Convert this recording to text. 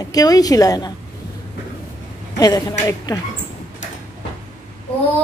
কেউই শিলায় না। এই দেখেন আরেকটা।